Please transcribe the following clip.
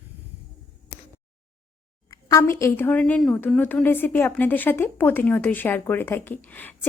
আমি এই ধরনের নতুন নতুন রেসিপি আপনাদের সাথে প্রতিনিয়তই শেয়ার করে থাকি।